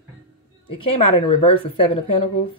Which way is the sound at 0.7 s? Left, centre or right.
Centre.